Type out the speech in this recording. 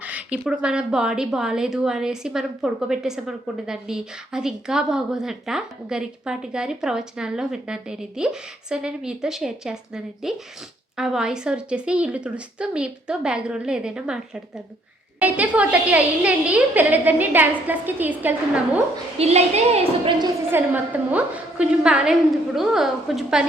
ఇప్పుడు మన బాడీ బాగాలేదు అనేసి మనం పడుకోబెట్టేసామనుకోండి దాన్ని, అది ఇంకా బాగోదంట. గరికిపాటి గారి ప్రవచనాల్లో విన్నాను నేను ఇది. సో నేను మీతో షేర్ చేస్తున్నానండి. ఆ వాయిస్ ఓవర్ వచ్చేసి ఇల్లు తుడుస్తూ మీతో బ్యాక్గ్రౌండ్లో ఏదైనా మాట్లాడతాను. అయితే 4:30 అయ్యిందండి. పిల్లలిద్దరిని డ్యాన్స్ క్లాస్కి తీసుకెళ్తున్నాము. ఇల్లు అయితే శుభ్రం చేసేసాను మొత్తము. కొంచెం బాగానే ఉంది ఇప్పుడు. కొంచెం పని.